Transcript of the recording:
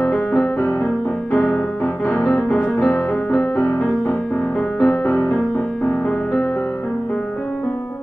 (no speech)